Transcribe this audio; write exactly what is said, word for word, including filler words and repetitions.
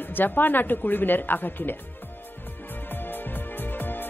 Japan நாட்டு குழுவினர் அகற்றினர்.